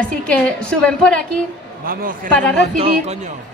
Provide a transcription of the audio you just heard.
Así que suben por aquí para recibir.